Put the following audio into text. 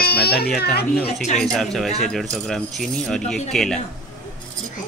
मैदा लिया था हमने, उसी के हिसाब से वैसे 150 ग्राम चीनी और ये केला।